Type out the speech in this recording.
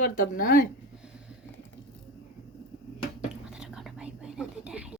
পারতাম না।